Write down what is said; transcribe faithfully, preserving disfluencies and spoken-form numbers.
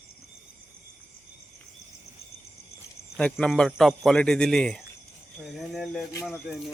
एक number top quality दिली. पहिले नेले मला त्यांनी.